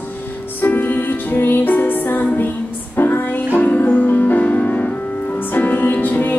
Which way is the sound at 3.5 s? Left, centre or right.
Left.